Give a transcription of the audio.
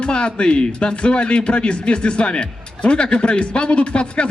Громадный танцевальный импровиз вместе с вами. Ну как импровиз? Вам будут подсказывать.